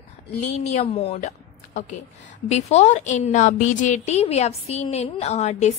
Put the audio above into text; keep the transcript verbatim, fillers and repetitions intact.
Linear mode. Okay, before in uh, B J T we have seen in uh,